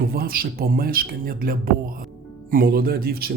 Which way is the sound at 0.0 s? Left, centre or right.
Right.